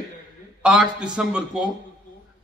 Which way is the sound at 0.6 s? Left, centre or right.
Centre.